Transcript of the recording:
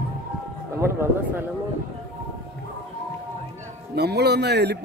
നമ്മൾ വന്ന സ്ഥലമോ? നമ്മൾ വന്ന.